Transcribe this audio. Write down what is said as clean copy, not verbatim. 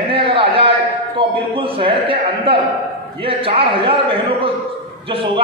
बहनें अगर आ जाए तो बिल्कुल शहर के अंदर ये 4000 बहनों को जो सौगात।